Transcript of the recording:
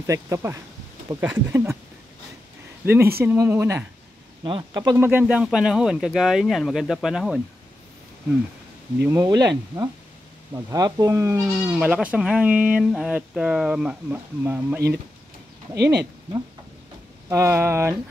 Ka pa pagka gano'n. Linisin mo muna, no? Kapag maganda ang panahon, kagaya niyan, maganda panahon. Hindi umuulan, no? Maghapong malakas ang hangin at mainit, mainit, no?